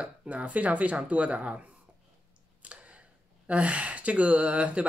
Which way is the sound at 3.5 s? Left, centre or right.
Right.